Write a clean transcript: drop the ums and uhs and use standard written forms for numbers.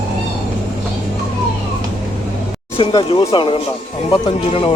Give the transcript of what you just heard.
ജ്യൂസാണ് കണ്ടോ, 55 രൂപ.